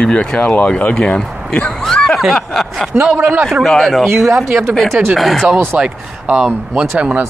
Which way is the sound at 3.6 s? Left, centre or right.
Centre.